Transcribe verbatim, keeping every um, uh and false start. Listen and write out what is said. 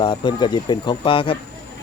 ลาดเพิ่นก็จะเป็นของป่าครับ